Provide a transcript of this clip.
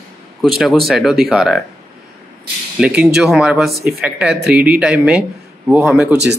कुछ ना कुछ शैडो दिखा रहा है। लेकिन जो हमारे पास इफेक्ट है 3D time में वो हमें कुछ इस